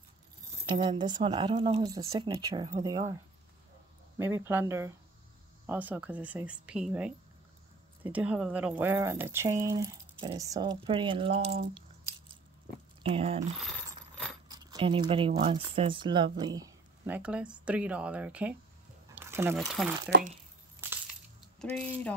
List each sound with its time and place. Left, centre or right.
0.7 s speech: centre
4.2 s speech: centre
13.0 s speech: centre
14.5 s speech: centre
20.1 s speech: centre
21.4 s coin: centre